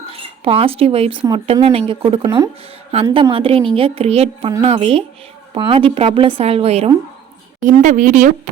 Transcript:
Positive vibes மட்டும்தான் நீங்கள் கொடுக்கணும். அந்த மாதிரி நீங்கள் க்ரியேட் பண்ணாவே பாதி ப்ராப்ளம் சால்வ் ஆயிரும். இந்த வீடியோ.